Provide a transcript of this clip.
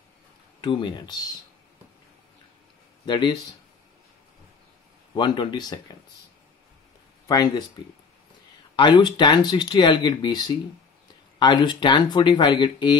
2 minutes. That is 120 seconds. Find the speed. I'll use tan 60, I'll get BC. I'll use tan 45, I'll get A.